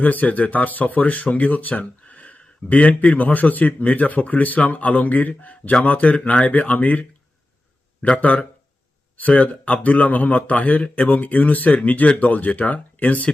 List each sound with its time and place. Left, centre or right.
0.0 s speech: left
8.1 s speech: left